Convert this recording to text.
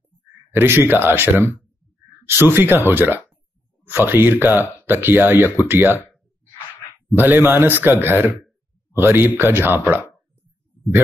ऋषि का आश्रम, सूफी का हुजरा, फकीर का तकिया या कुटिया, भले मानस का घर, गरीब का झांपड़ा।